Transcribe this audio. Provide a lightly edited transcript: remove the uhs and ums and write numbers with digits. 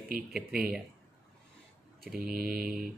Gateway ya. Jadi